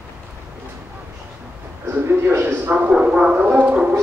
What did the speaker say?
Заглядевшись на ход Ванны Лох,